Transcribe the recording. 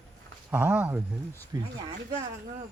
ആ സ്പീഡ്. ഞാനിപ്പോ അങ്ങ്.